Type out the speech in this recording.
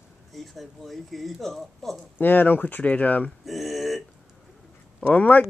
Yeah, don't quit your day job. Oh my.